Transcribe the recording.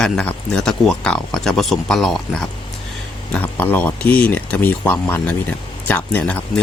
นะครับ เนื้อตะกั่วเก่าก็จะผสมปลอดนะครับ ปลอดที่เนี่ยจะมีความมันนะพี่เนี่ยจับเนี่ยนะครับเนื้อ